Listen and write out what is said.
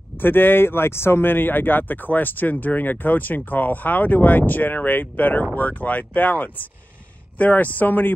Today, like so many, I got the question during a coaching call, how do I generate better work-life balance? There are so many